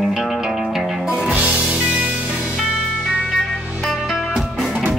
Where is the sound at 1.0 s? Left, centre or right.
Right.